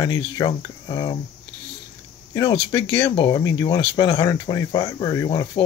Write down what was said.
Chinese junk. You know, it's a big gamble. I mean, do you want to spend 125 or do you want a full